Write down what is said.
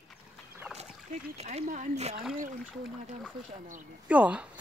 Der geht einmal an die Angel und schon hat er einen Fisch an der Angel. Ja.